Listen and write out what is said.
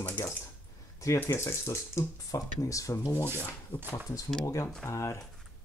Gast. 3 T6 plus uppfattningsförmåga. Uppfattningsförmågan är.